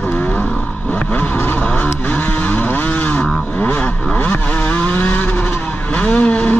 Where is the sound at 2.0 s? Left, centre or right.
Left.